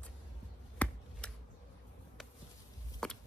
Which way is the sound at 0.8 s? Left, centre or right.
Centre.